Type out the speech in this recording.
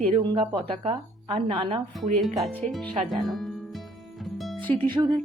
তেরঙ্গা পতাকা আর নানা ফুলের গাছে সাজানো। স্মৃতিসৌধের।